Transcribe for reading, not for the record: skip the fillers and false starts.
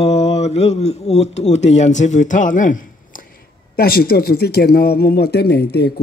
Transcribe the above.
Ua tes yam ntxhiv vwm thoj na. Tab sis tuaj txug teb chaws no muaj muaj teeb meem ces kuv.